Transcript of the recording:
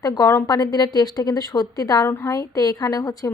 তো গরম পানি দিলে টেস্টটা কিন্তু সত্যি দারুণ হয়। তো এখানে হচ্ছে।